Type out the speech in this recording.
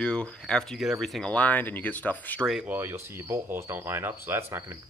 After you get everything aligned and you get stuff straight, well, you'll see your bolt holes don't line up, so that's not going to